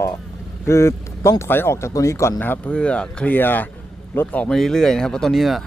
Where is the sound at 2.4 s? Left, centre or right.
Left.